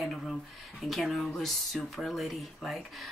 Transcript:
Candleroom, and Candleroom was super litty. Like,